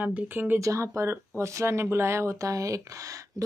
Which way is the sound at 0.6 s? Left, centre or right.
Right.